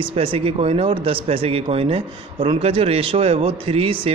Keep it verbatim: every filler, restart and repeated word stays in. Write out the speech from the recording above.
पैसे की कॉइन है और दस पैसे की कॉइन है, और उनका जो रेशो है वो थ्री।